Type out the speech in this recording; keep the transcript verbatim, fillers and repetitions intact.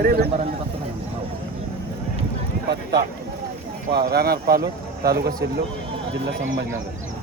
पत्ता पा- राहणार पालोद, तालुका सिल्लोड, जिल्हा संभाजीनगर.